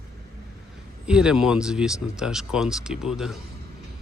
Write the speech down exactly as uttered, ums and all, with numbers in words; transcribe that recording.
І ремонт, звісно, теж конський буде.